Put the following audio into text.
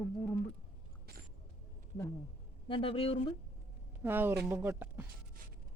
ഉറുമ്പ്. എന്താ പ്രിയ ഉറുമ്പ്? ആ ഉറുമ്പും കൊട്ട.